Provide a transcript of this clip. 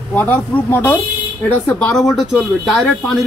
Waterproof motor, এটা হচ্ছে 12 ভোল্টে চলবে, ডাইরেক্ট পানির।